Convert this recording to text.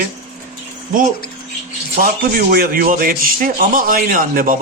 Bu farklı bir yuvada yetişti ama aynı anne baba.